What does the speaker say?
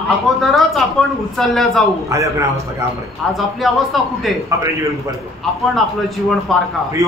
अगोदरच आपण उचलल्या जाऊ. आज अपना अवस्था कहाँ पर है? आज आपली अवस्था कुठे? अपने जीवन को परखो. आपण आपलं जीवन पारखा. प्रियो.